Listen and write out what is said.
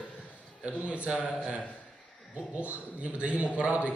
Я думаю, це Бог ніби дає йому пораду.